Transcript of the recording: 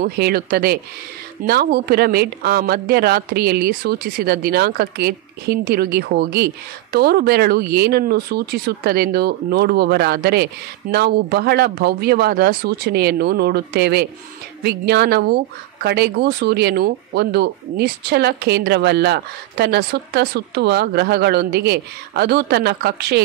ಹೇಳುತ್ತದೆ. ನಾವು ಪಿರಮಿಡ್ ಆ ಮಧ್ಯರಾತ್ರಿಯಲ್ಲಿ ಸೂಚಿಸಿದ ದಿನಾಂಕಕ್ಕೆ ಹಿಂತಿರುಗಿ ಹೋಗಿ ತೋರುಬೆರಳು ಏನನ್ನು ಸೂಚಿಸುತ್ತದೆಂದು ನೋಡುವವರಾದರೆ ನಾವು ಬಹಳ ಭವ್ಯವಾದ ಸೂಚನೆಯನ್ನು ನೋಡುತ್ತೇವೆ. ವಿಜ್ಞಾನವು ಕಡೆಗೂ ಸೂರ್ಯನು ಒಂದು ನಿಶ್ಚಲ ಕೇಂದ್ರವಲ್ಲ, ತನ್ನ ಸುತ್ತ ಸುತ್ತುವ ಗ್ರಹಗಳೊಂದಿಗೆ ಅದು ತನ್ನ ಕಕ್ಷೆಯಲ್ಲಿ.